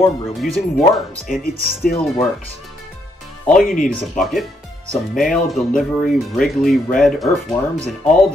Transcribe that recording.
Room using worms, and it still works. All you need is a bucket, some mail delivery Wrigley red earthworms, and all